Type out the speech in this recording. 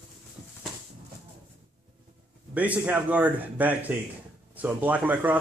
Basic half guard back take. So I'm blocking my cross.